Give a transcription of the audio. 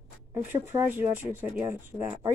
I'm surprised you actually said yes to that. Are